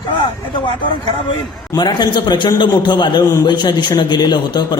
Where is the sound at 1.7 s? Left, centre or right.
Left.